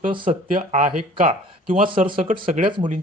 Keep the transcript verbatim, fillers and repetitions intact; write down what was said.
सत्य आहे का, किंवा सरसकट सगळ्याच मुलींची?